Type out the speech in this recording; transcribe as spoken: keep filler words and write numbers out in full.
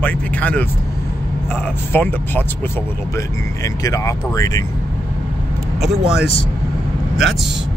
Might be kind of uh, fun to putz with a little bit and, and get operating. Otherwise, that's